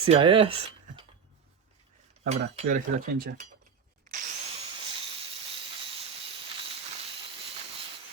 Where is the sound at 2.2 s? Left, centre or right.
Right.